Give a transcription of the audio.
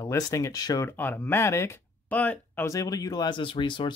The listing, it showed automatic, but I was able to utilize this resource.